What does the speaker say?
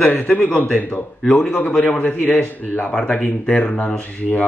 Entonces estoy muy contento. Lo único que podríamos decir es la parte aquí interna, no sé si llega